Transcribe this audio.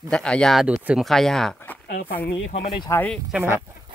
ยาดูดซึมฆ่าหญ้า เออฝั่งนี้เขาไม่ได้ใช้ใช่ไหมฮะ